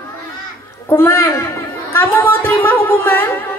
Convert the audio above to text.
Hukuman. Kamu mau terima hukuman?